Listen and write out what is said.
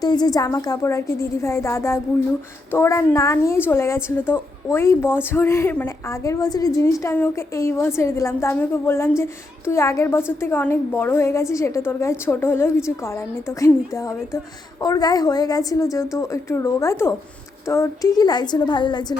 তো এই যে জামা কাপড় আর কি দিদিভাই, দাদা, গুল্লু, তো ওরা না নিয়েই চলে গেছিলো। তো ওই বছরের মানে আগের বছরের জিনিসটা আমি ওকে এই বছরে দিলাম। তো আমি ওকে বললাম যে তুই আগের বছর থেকে অনেক বড় হয়ে গেছিস, সেটা তোর গায়ে ছোটো হলেও কিছু করার নেই, তোকে নিতে হবে। তো ওর গায়ে হয়ে গেছিলো, যেহেতু একটু রোগা, তো ঠিকই লাগছিলো, ভালো লাগছিলো।